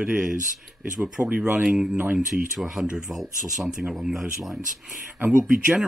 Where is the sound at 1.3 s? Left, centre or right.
Right.